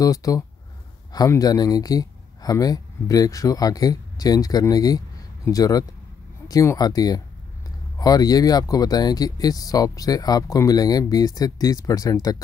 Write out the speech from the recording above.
दोस्तों, हम जानेंगे कि हमें ब्रेक शू आखिर चेंज करने की ज़रूरत क्यों आती है और ये भी आपको बताएंगे कि इस शॉप से आपको मिलेंगे 20 से 30% तक।